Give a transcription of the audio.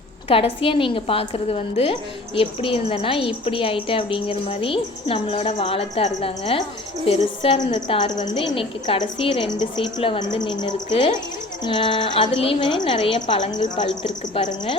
கடைசியாக நீங்கள் பார்க்குறது வந்து எப்படி இருந்தேன்னா இப்படி ஆயிட்டேன் அப்படிங்கிற மாதிரி நம்மளோட வாழைத்தார் தாங்க. பெருசாக இருந்த தார் வந்து இன்றைக்கி கடைசி 2 சீப்பில் வந்து நின்று இருக்கு. அதுலேயுமே நிறைய பழங்கள் பழுத்திருக்கு பாருங்கள்.